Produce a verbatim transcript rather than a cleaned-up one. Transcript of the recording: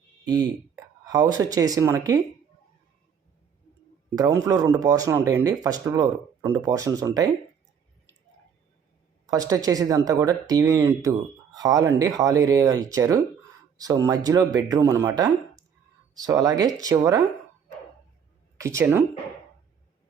ఈ హౌస్ వచ్చేసి మనకి గ్రౌండ్ ఫ్లోర్ రెండు పోర్షన్లు ఉంటాయండి. ఫస్ట్ ఫ్లోర్ రెండు పోర్షన్స్ ఉంటాయి. ఫస్ట్ వచ్చేసి ఇదంతా కూడా TV unit hall అండి. హాల్ ఏరియా ఇచ్చారు. సో మధ్యలో బెడ్రూమ్ అనమాట. సో అలాగే చివర కిచెను.